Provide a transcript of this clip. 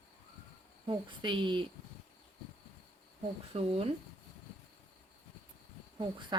64 60 63